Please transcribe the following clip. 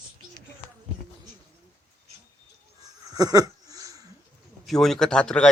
비 오니까 다 들어가.